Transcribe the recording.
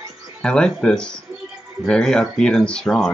I like this. Very upbeat and strong.